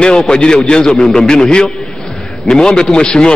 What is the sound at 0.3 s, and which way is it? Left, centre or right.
A man's voice, centre.